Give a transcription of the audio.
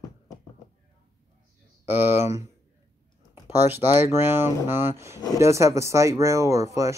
Parts diagram, nah. It does have a sight rail or a flash.